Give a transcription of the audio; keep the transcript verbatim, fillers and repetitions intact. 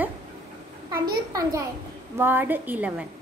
Pattiyoor panchayat. Ward eleven.